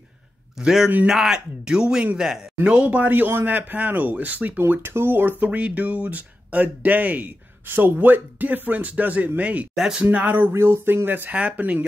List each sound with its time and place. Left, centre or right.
0.6 s speech: centre
2.6 s speech: right
9.8 s speech: centre
10.0 s speech: right